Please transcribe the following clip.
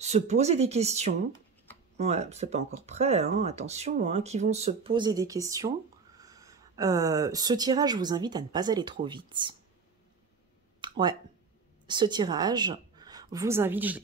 Se poser des questions. Ouais, c'est pas encore prêt, hein, attention, hein, qui vont se poser des questions. Ce tirage vous invite à ne pas aller trop vite. Ouais, ce tirage vous invite,